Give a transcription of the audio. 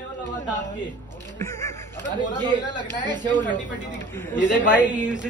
ये देख भाई।